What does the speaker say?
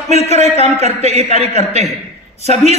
मिलकर ये काम करते, ये कार्य करते हैं। सभी।